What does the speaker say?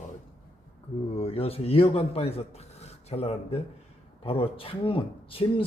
그 요새 이어관방에서 탁 잘 나가는데 바로 창문,